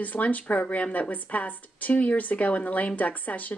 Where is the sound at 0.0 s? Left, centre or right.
Left.